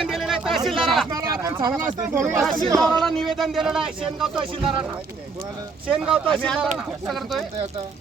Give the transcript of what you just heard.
दिलेलं आहे तहसीलदाराला. तहसीलदाराला निवेदन दिलेलं आहे, शेनगाव तहसीलदारांना, शेनगाव तहसीलदारांना. करतोय.